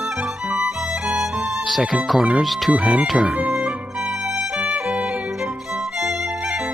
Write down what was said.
Second corners, two-hand turn.